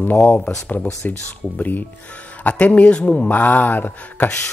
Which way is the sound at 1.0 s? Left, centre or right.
Left.